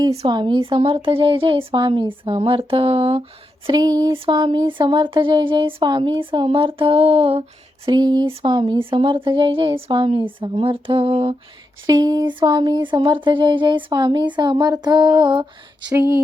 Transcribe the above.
Swami Samarth Jai Jai Swami Samarth. Shri Swami Samarth Jai Jai Swami Samarth. Shri Swami Samarth Jai Jai Swami Samarth. Shri Swami Samarth Jai Jai Swami Samarth. Shri.